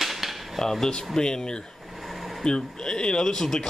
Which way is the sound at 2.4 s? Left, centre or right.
Left.